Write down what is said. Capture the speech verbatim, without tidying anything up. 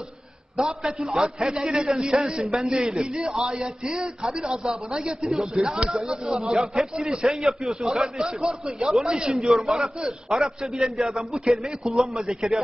Ya Dabbetül Arz ile tefsir eden ilgili, sensin, ben değilim. İlgili ayeti kabir azabına getiriyorsun. Ne Hocam tefsiri sen yapıyorsun. alakası var? Ya tefsiri sen yapıyorsun kardeşim. Allah'tan korkun, yapmayın. Onun için diyorum Arap, Günahtır. Arapça bilen bir adam bu kelimeyi kullanma Zekeriya.